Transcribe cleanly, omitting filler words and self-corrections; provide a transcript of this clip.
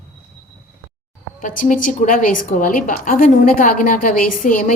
పచ్చిమిర్చి కూడా వేసుకోవాలి. బాగా నూనె కాగినాక వేస్తే.